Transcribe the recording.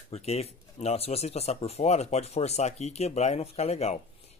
Porque não, se vocês passar por fora, pode forçar aqui e quebrar e não ficar legal.